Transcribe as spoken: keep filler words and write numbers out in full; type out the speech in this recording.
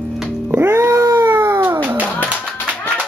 Ура!